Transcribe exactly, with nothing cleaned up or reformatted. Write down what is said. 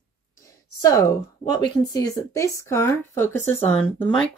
So what we can see is that this car focuses on the micro.